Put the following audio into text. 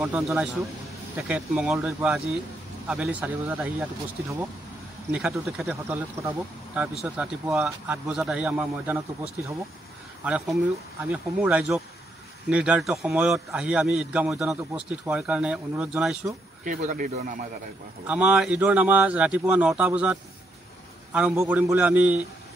আমন্ত্ৰণ জনাইছোঁ। তেখেত মঙলদৈৰ পৰা আজি আবেলি 4 বজাত আহি ইয়াত উপস্থিত হ'ব। নিশাটো তেখেতে হোটেলত কটাব। তাৰপিছত ৰাতিপুৱা 8 বজাত আহি আমাৰ ময়দানত উপস্থিত হ'ব। আৰু আমি সমূহ ৰাইজক নিৰ্ধাৰিত সময়ত আহি আমি ঈদগাহ ময়দানত উপস্থিত হোৱাৰ কাৰণে অনুৰোধ জনাইছোঁ। কেই বজাত ঈদৰ নামাজ আদায় কৰা হ'ব? আমাৰ ঈদৰ নামাজ ৰাতিপুৱা 9টা বজাত আৰম্ভ কৰিম বুলি আমি।